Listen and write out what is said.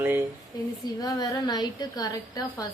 எங்க சிவா வேற நைட்டு கரெக்டா.